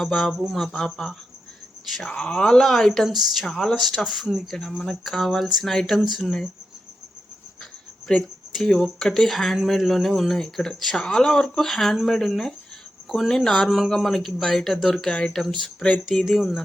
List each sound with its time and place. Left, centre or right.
0.0 s speech: centre
3.4 s speech: centre
3.8 s speech: centre
8.1 s speech: centre
10.9 s speech: centre
11.4 s speech: centre
13.7 s speech: centre
15.1 s speech: centre
16.2 s speech: centre